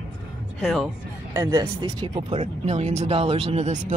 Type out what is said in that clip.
Hill. And these people put millions of dollars into this building.